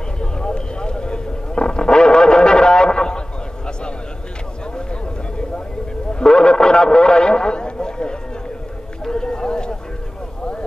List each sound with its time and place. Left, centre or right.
0.2 s vehicle: left
6.2 s radio: left
9.1 s a sound: left